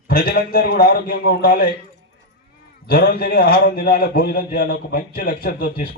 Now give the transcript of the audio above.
ప్రజలందరూ కూడా ఆరోగ్యంగా ఉండాలి, జ్వరం తిని ఆహారం తినాలి, భోజనం చేయాలి, ఒక మంచి లక్ష్యంతో తీసుకు.